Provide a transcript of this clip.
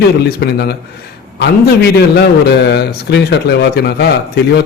Release பண்ணியிருந்தாங்க. அந்த வீடியோவில் ஒரு ஸ்க்ரீன்ஷாட்டில் பார்த்தீங்கன்னாக்கா தெளிவாக.